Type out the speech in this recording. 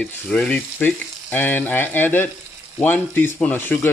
It's really thick, and I added 1 teaspoon of sugar.